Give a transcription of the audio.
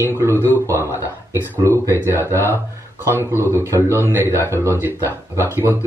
Include 포함하다, exclude 배제하다, conclude 결론 내리다, 결론 짓다가 기본.